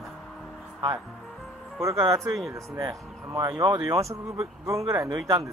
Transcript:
はい。これからついにですね、まあ今まで4食分ぐらい抜いたんです。